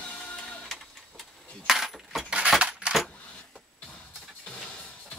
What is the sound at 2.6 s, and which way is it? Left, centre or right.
Coin, right.